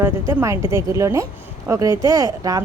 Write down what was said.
అయితే మా ఇంటి దగ్గరలోనే ఒకరైతే రామ్.